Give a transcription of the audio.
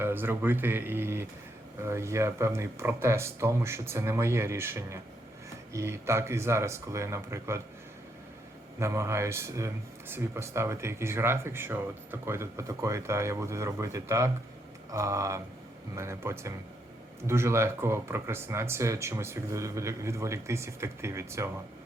Зробити, і є певний протест тому, що це не моє рішення. І так і зараз, коли я, наприклад, намагаюсь собі поставити якийсь графік, що от такої тут по такої та я буду робити так, а в мене потім дуже легко прокрастинація, чимось відволіктись і втекти від цього.